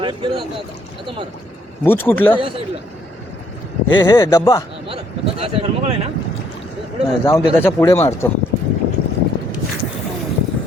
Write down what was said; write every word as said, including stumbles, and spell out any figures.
बुच कुठलं? हे हे डब्बा नाही, जाऊन दे, त्याच्या पुढे मारतो.